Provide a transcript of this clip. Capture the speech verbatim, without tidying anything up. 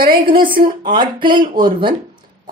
பெரேகினஸின் ஆட்களில் ஒருவன்.